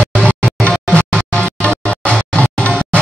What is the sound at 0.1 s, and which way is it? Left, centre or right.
Music, left.